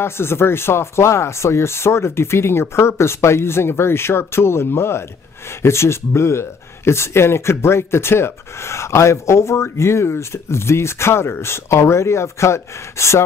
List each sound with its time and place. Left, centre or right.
0.0 s speech: left